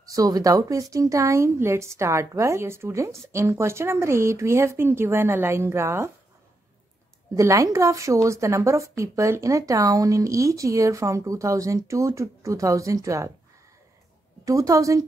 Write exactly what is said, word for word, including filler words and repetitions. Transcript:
So without wasting time, let's start with. Dear students, in question number eight, we have been given a line graph. The line graph shows the number of people in a town in each year from two thousand two to two thousand twelve. two thousand